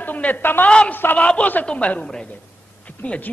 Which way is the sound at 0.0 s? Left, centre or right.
Left.